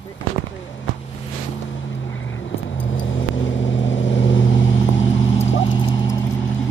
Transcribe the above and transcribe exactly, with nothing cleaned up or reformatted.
Are you for real?